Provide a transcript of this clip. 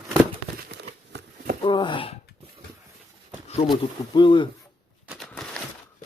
Ах. Що ми тут купили?